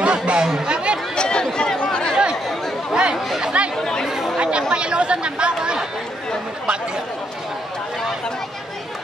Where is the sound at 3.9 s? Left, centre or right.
Centre.